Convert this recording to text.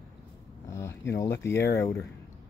You know, let the air out.